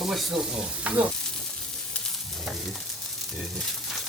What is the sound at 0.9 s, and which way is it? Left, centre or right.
Frying, centre.